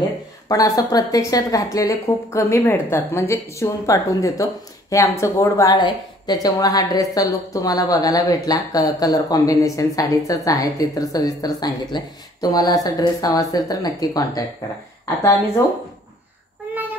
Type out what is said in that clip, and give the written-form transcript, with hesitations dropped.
पण असं प्रत्यक्षात घातलेले खूप कमी भेटतात, म्हणजे शिवून पाठवून देतो. हे आमचं गोड बाळ आहे, त्याच्यामुळे हा ड्रेसचा लुक तुम्हाला बघायला भेटला. कलर कॉम्बिनेशन साडीचंच आहे, ते तर सविस्तर सांगितलंय. तुम्हाला असा ड्रेस हवा असेल तर नक्की कॉन्टॅक्ट करा. आता आम्ही जाऊ.